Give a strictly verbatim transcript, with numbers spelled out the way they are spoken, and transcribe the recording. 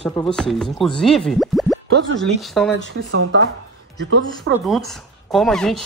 Mostrar pra vocês. Inclusive, todos os links estão na descrição, tá? De todos os produtos, como a gente